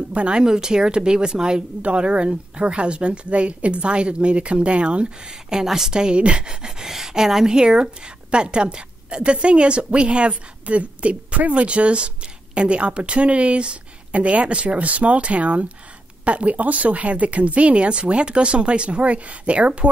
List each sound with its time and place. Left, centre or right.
0.1 s speech: right
5.9 s speech: right